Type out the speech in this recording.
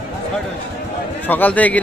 সকাল থেকে।